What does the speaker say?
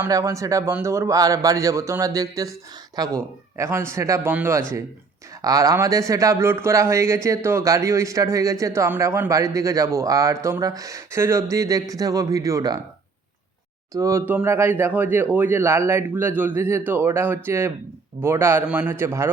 আমরা এখন সেটা বন্ধ করবো আর বাড়ি যাব। তোমরা দেখতে থাকো, এখন সেটা বন্ধ আছে। আর আমাদের সেট লোড করা হয়ে গেছে, তো গাড়িও স্টার্ট হয়ে গেছে। তো আমরা এখন বাড়ির দিকে যাব, আর তোমরা শেষ অবধি দেখতে থাকো ভিডিওটা। তো তোমরা গাইস দেখো যে ওই যে লাল লাইটগুলো জ্বলতেছে, তো ওটা হচ্ছে বর্ডার, মানে হচ্ছে ভারত।